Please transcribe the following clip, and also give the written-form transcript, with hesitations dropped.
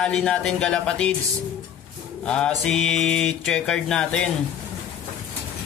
Ali natin, kalapatids. Si checkered natin.